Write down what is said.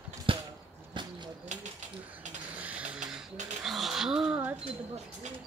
Hot with the book.